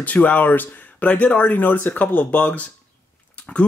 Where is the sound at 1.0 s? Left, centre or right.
Left.